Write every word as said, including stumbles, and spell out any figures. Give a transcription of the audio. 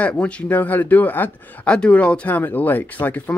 Once you know how to do it, I, I do it all the time at the lakes. Like if I'm